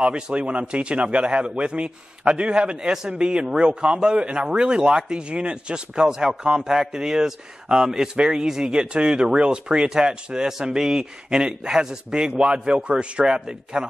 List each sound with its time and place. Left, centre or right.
0.0 s speech: right